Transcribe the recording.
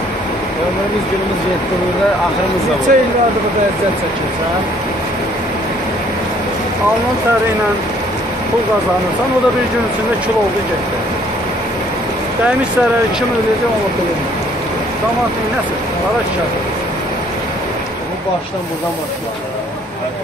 Ömrümüz günümüz getdi burada, axırımız da Neçə illərdir burada əziyyət çəkirsən. Alnın təri ilə pul qazanırsan, o da bir gün içində kül oldu getdi. Dəymiş zərəri kim ödəyəcək, onu bilinmir. Camaat neynəsin? Hara şikayət edirsin? Bu başdan buradan başlayalım.